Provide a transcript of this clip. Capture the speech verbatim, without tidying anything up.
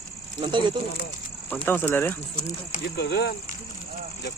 नंतर घेतो. कोणता मसाला रे? हे करण.